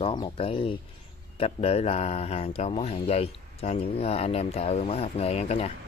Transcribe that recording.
Có một cái cách để là hàng cho món hàng dày cho những anh em thợ mới học nghề nha cả nhà.